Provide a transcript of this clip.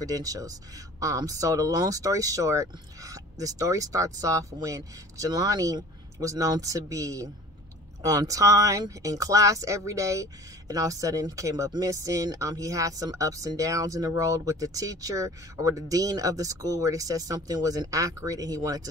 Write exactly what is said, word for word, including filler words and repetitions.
Credentials. Um, so the long story short, the story starts off when Jelani was known to be on time in class every day, and all of a sudden came up missing. Um, he had some ups and downs in the road with the teacher or with the dean of the school where they said something was inaccurate and he wanted to